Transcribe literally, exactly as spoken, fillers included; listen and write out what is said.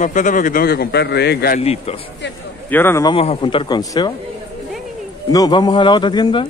Más plata porque tengo que comprar regalitos. Cierto. Y ahora nos vamos a juntar con Seba. No, vamos a la otra tienda.